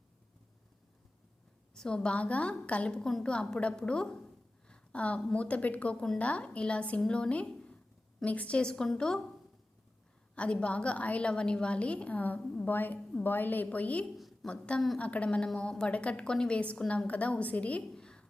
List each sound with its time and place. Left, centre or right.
1.7 s a woman's voice: centre
3.1 s a woman's voice: centre
3.3 s a woman's voice: centre
4.7 s a sound: centre
5.3 s a woman's voice: left
10.3 s a woman's voice: centre
17.9 s a sound: centre